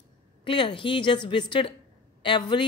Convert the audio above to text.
Clear? He just visited every